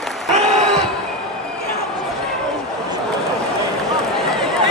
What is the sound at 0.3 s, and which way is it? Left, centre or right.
Crowd, right.